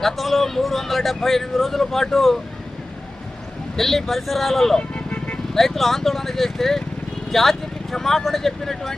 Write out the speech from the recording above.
గతంలో 378 రోజుల పాటు ఢిల్లీ పరిసరాలలో రైతులు ఆందోళన చేస్తే జాతికి క్షమాపణ చెప్పినటువంటి.